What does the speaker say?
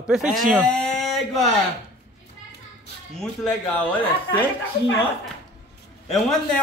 Perfeitinho. Égua! Muito legal, olha, certinho, ó. É um anel.